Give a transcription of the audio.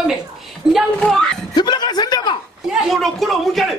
Nyango. I bila ka sende ma. Mɔdɔ kolo mu kɛlɛ.